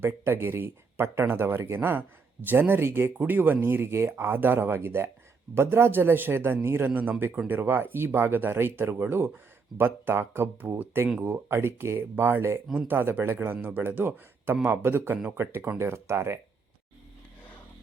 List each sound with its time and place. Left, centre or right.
0.0 s speech: right